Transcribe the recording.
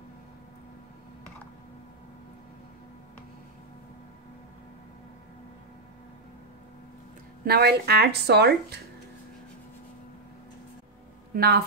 Now I'll add salt. Now